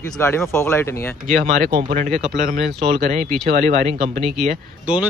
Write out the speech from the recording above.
इस गाड़ी में फॉग लाइट नहीं है। ये हमारे कंपोनेंट के कपलर हमने इंस्टॉल करे हैं, पीछे वाली वायरिंग कंपनी की है। दोनों।